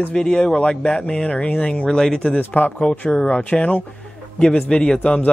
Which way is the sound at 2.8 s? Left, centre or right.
Centre.